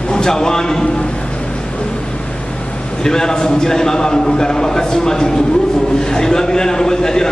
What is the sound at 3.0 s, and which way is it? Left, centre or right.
A man's voice, centre.